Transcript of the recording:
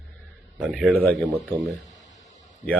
ನಾನು ಹೇಳಿದಾಗೆ ಮತ್ತೊಮ್ಮೆ.